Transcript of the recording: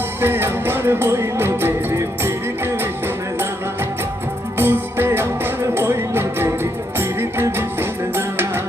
আমার হইল দেরি, পীড়িত ভীষণ জ্বালা। বুঝতে আমার হইল দেরি, পীড়িত ভীষণ জ্বালা।